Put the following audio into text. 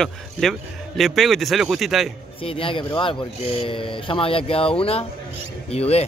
Le pego y te salió justita ahí. Sí, tenía que probar porque ya me había quedado una y dudé.